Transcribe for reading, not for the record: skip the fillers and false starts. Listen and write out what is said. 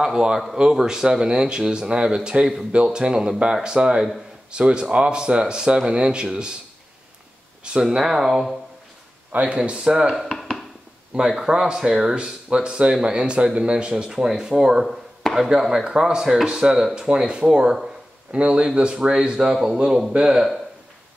Block over 7 inches, and I have a tape built in on the back side, so it's offset 7 inches. So now I can set my crosshairs. Let's say my inside dimension is 24. I've got my crosshairs set at 24. I'm going to leave this raised up a little bit.